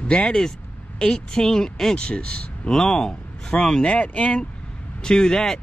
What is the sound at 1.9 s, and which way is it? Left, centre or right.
Speech, left.